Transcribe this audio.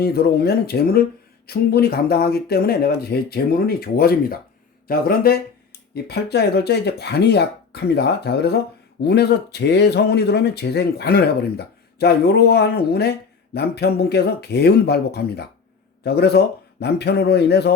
들어오면 재물을 충분히 감당하기 때문에 내가 이제 재물운이 좋아집니다. 자, 그런데 이 팔자 여덟자 이제 관이 약합니다. 자, 그래서 운에서 재성운이 들어오면 재생관을 해버립니다. 자, 요러한 운에 남편분께서 개운 발복합니다. 자, 그래서 남편으로 인해서.